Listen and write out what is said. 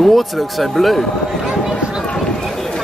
The water looks so blue.